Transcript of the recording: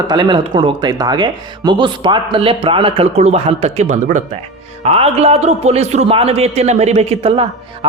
ತಲೆ ಮೇಲೆ ಹತ್ಕೊಂಡು ಹೋಗ್ತಾ ಇದ್ದ ಹಾಗೆ ಮಗು ಸ್ಪಾಟ್ನಲ್ಲೇ ಪ್ರಾಣ ಕಳ್ಕೊಳ್ಳುವ ಹಂತಕ್ಕೆ ಬಂದುಬಿಡುತ್ತೆ. ಆಗ್ಲಾದ್ರೂ ಪೊಲೀಸರು ಮಾನವೀಯತೆಯನ್ನು ಮೆರಿಬೇಕಿತ್ತಲ್ಲ.